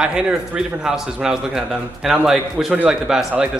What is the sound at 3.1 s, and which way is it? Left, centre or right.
Speech, centre.